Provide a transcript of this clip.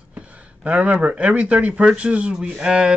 Now remember, every 30 purchases we add